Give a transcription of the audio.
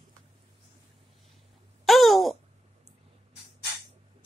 Oh.